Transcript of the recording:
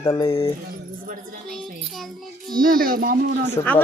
తల్లి. మామూలు. సూపర్.